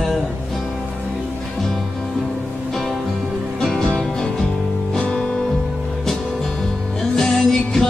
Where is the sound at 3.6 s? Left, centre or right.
Centre.